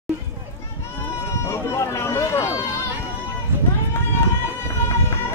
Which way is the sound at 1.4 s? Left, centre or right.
Left.